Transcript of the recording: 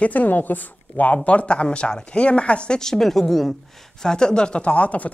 حكيت الموقف وعبرت عن مشاعرك، هي ما حستش بالهجوم، فهتقدر تتعاطف.